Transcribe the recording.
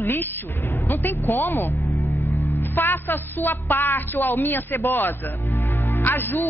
Lixo. Não tem como. Faça a sua parte, ô Alminha Cebosa. Ajude.